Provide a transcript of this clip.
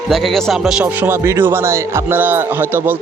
দেখা গেছে আমরা সবসময় ভিডিও বানাই, আপনারা হয়তো বলতে।